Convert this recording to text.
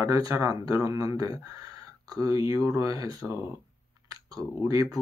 말을 잘 안 들었는데 그 이후로 해서 그 우리.